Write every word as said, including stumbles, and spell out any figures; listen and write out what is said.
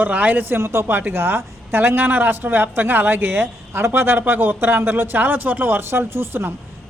రాయలసీమతో పాటుగా తెలంగాణ రాష్ట్ర వ్యాప్తంగా, అలాగే అడపాదడపాగా ఉత్తరాంధ్రలో చాలా చోట్ల వర్షాలు చూస్తున్నాం.